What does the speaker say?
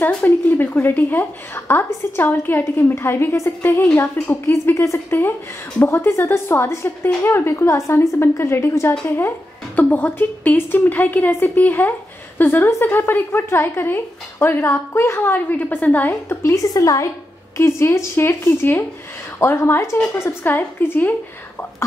सर्व करने के लिए बिल्कुल रेडी है। आप इसे चावल के आटे की मिठाई भी कह सकते हैं या फिर कुकीज़ भी कह सकते हैं। बहुत ही ज़्यादा स्वादिष्ट लगते हैं और बिल्कुल आसानी से बनकर रेडी हो जाते हैं। तो बहुत ही टेस्टी मिठाई की रेसिपी है, तो ज़रूर इसे घर पर एक बार ट्राई करें। और अगर आपको ये हमारी वीडियो पसंद आए तो प्लीज़ इसे लाइक कीजिए, शेयर कीजिए और हमारे चैनल को सब्सक्राइब कीजिए।